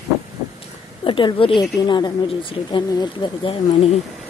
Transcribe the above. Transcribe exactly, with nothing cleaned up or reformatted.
Petalpur A P Nadanu is written here by the money.